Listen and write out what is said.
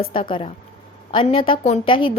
करा, अन्यथा कोणत्याही.